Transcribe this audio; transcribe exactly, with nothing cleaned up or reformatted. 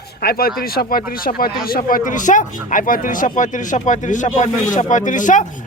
I পঁয়ত্রিশশো পঁয়ত্রিশশো পঁয়ত্রিশশো পঁয়ত্রিশশো, আই পঁয়ত্রিশশো পঁয়ত্রিশশো পঁয়ত্রিশশো পঁয়ত্রিশশো পঁয়ত্রিশশো।